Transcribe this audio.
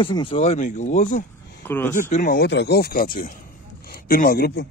Jums laimīga loza. Kuros? Redz, ir pirmā, otrā kvalifikācija. Pirmā grupa.